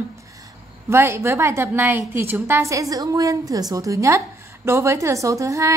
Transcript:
Vậy với bài tập này thì chúng ta sẽ giữ nguyên thừa số thứ nhất. Đối với thừa số thứ hai.